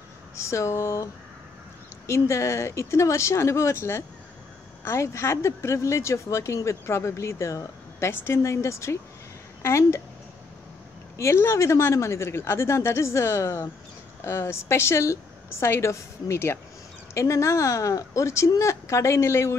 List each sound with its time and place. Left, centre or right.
0.4 s speech: left
2.0 s a woman's voice: left
11.1 s a woman's voice: left